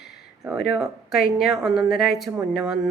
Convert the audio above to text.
ഒരു കഴിഞ്ഞ 1.5 ആഴ്ച മുന്നേ വന്ന.